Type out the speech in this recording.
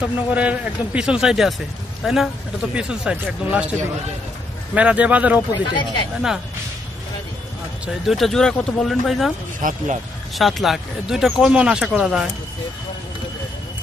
নগরের একদম পিছন সাইডে আছে, তাই না? এটা তো পিছন সাইড, একদম লাস্টের দিকে, মেরাদিয়া বাজার অপোজিটে, তাই না? আচ্ছা, এই দুইটা জোড়া কত বললেন ভাইজান? 7 লাখ। 7 লাখ। এই দুইটা কয় মন আশা করা যায়?